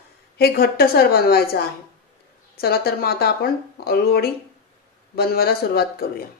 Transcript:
हे घट्टसर बनवायचं आहे. चला तर मग आता आपण अळूवडी बनवायला सुरुवात करूया.